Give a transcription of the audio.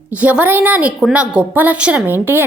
ఎవరైనా నీకున్న గొప్ప లక్షణం ఏంటి?